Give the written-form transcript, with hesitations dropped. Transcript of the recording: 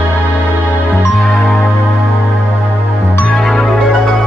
(no speech)